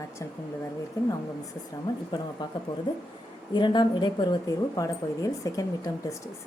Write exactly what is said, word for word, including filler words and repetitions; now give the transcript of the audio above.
சேனலுக்கு உங்களை வரவேற்கிறேன். நான் உங்கள் மிஸ்ஸஸ் ராமன். இப்போ நம்ம பார்க்க போகிறது இரண்டாம் இடைப்பருவத் தேர்வு பாடப்பகுதியில் second midterm test.